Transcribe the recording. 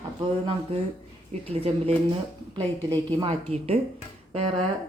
അപ്പോൾ നമുക്ക് ഇഡ്ഡലി ചെമ്പിൽ നിന്ന് പ്ലേറ്റിലേക്ക് മാറ്റിയിട്ട് വേറെ.